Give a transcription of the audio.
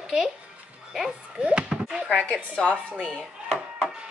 Okay, that's good. Crack it softly.